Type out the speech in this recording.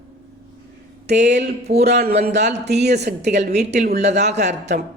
தேள் பூரான் வந்தால் தீய சக்திகள் வீட்டில் உள்ளதாக அர்த்தம்.